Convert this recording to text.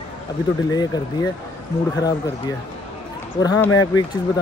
अभी तो डिले कर दी है, मूड ख़राब कर दिया है। और हाँ, मैं आपको एक चीज़ बता।